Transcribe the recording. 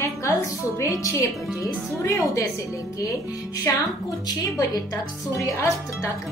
कल सुबह 6 बजे सूर्य उदय से लेके शाम को 6 बजे तक सूर्यास्त तक।